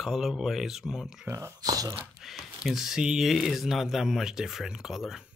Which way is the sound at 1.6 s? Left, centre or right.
Right.